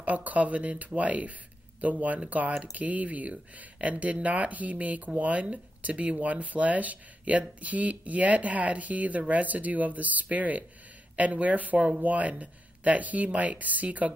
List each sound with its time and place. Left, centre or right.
0.0 s speech: right